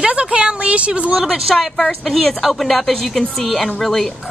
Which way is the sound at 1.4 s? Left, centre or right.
Centre.